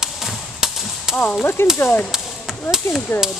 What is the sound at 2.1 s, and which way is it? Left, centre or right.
Chop, centre.